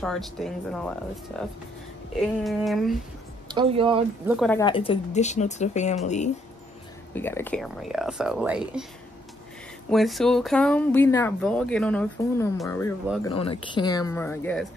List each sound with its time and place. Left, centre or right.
0.0 s speech: centre
3.4 s speech: right
4.5 s a woman's voice: centre
7.2 s speech: centre
9.8 s speech: centre
13.2 s speech: left